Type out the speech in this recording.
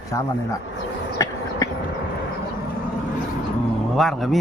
สามอันนี่ล่ะ เมื่อวานก็มี